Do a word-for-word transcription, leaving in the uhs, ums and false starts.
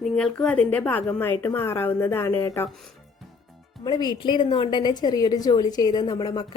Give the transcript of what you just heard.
നിങ്ങൾക്കും അതിന്റെ ഭാഗമായിട്ട് മാറാവുന്നതാണ് കേട്ടോ. നമ്മൾ വീട്ടിലിരുന്നുകൊണ്ട് തന്നെ ചെറിയൊരു ജോലി ചെയ്ത് നമ്മുടെ മക്കൾ.